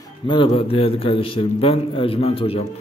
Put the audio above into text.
Merhaba değerli kardeşlerim, ben Ercüment Hocam.